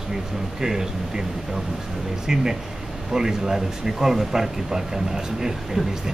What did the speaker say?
Se on Köö, se on pienempi kaupunki, se oli sinne poliisilaitokselle oli kolme parkkipaikkaa, mä asun yhteen niistä.